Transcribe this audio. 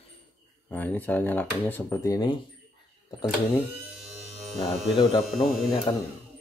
Nah, ini cara nyalakannya seperti ini. Tekan sini. Nah, bila udah penuh ini akan.